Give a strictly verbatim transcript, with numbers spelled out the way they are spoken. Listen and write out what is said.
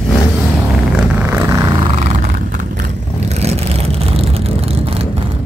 (no speech)